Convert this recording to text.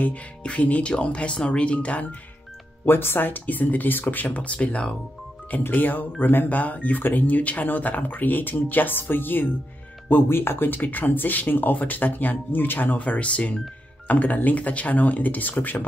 If you need your own personal reading done, website is in the description box below. And Leo, remember, you've got a new channel that I'm creating just for you, where we are going to be transitioning over to that new channel very soon. I'm going to link the channel in the description box.